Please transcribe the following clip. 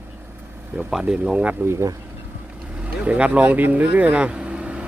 เดี๋ยวป่าเด่นลองงัดดูอีกนะ แกงัดลองดินเรื่อยๆนะ